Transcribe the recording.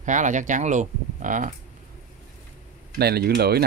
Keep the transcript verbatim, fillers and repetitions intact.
Khá là chắc chắn luôn. Đó. Đây là giữ lưỡi nè.